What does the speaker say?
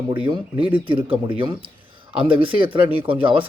முடியும், நீடித்து இருக்க முடியும். அந்த விஷயத்தில் நீ கொஞ்சம் அவசர.